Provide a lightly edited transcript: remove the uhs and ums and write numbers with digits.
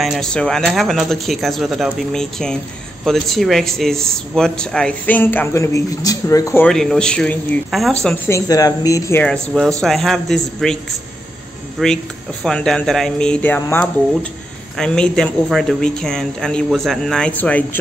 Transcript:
Dinosaur, and I have another cake as well that I'll be making, but the T-Rex is what I think I'm going to be recording or showing you. I have some things that I've made here as well. So I have this brick fondant that I made. They are marbled. I made them over the weekend and it was at night, so I